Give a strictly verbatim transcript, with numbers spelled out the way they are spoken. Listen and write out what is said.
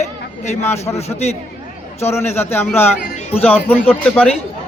এই মা সরস্বতীর চরণে যাতে আমরা পূজা অর্পণ করতে পারি।